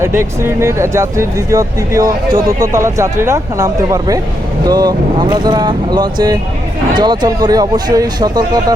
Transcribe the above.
Day শ্রেণীর যাত্রী দ্বিতীয়, তৃতীয়, চতুর্থ তলার যাত্রীরা নামতে পারবে। তো আমরা যারা লঞ্চে চলাচল করি অবশ্যই সতর্কতার।